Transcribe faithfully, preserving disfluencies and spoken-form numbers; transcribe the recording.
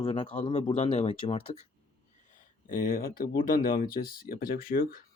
Zorunda kaldım ve buradan devam edeceğim artık. Ee, artık buradan devam edeceğiz. Yapacak bir şey yok.